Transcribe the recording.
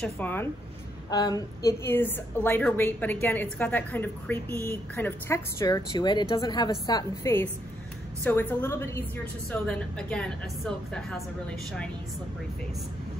Chiffon. It is lighter weight, but again, it's got that kind of crepey kind of texture to it. It doesn't have a satin face, so it's a little bit easier to sew than, again, a silk that has a really shiny, slippery face.